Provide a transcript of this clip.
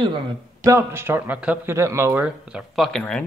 I'm about to start my Cub Cadet mower with our fucking Randy.